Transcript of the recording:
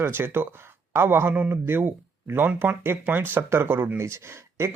છે, તો આ વાહનોનું દેવું લોન પણ 1.17 કરોડની છે. એક.